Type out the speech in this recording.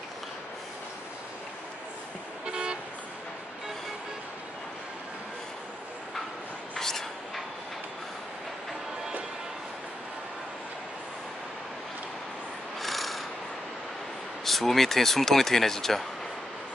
숨이 트인, 숨통이 트이네 진짜.